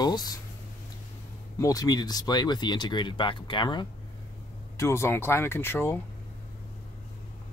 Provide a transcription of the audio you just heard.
Multimedia display with the integrated backup camera, dual zone climate control.